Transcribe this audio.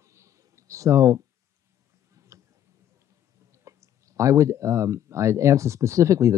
So I'd answer specifically the